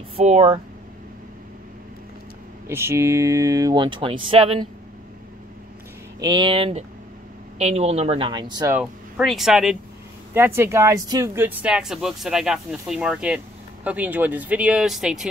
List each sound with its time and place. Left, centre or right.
0.1 s speech: right
2.7 s speech: centre
6.1 s speech: centre
8.7 s speech: centre